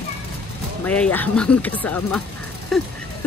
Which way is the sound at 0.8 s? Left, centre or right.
Centre.